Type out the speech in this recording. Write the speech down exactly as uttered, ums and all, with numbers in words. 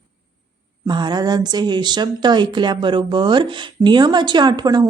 महाराजांचे हे शब्द ऐकल्याबरोबर नियमाची आठवण.